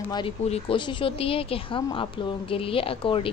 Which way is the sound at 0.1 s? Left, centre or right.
Left.